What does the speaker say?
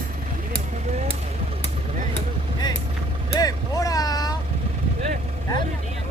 ஏய் போடா.